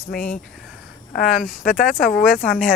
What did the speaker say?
Me. But that's over with. I'm headed.